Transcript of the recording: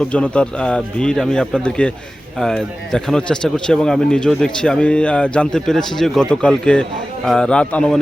জনতার ভিড় আমি আপনাদেরকে দেখানোর চেষ্টা করছি এবং আমি নিজেও দেখছি। আমি জানতে পেরেছি যে গতকালকে রাত আনুমানিক।